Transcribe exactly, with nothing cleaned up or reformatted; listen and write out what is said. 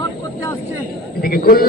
এদিকে।